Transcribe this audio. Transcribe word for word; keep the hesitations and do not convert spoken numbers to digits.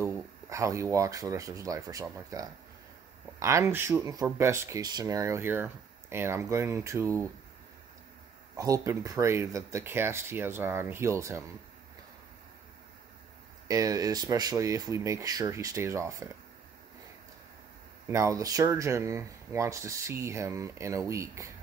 How he walks for the rest of his life or something like that. I'm shooting for best case scenario here, and I'm going to hope and pray that the cast he has on heals him, especially if we make sure he stays off it. Now, the surgeon wants to see him in a week.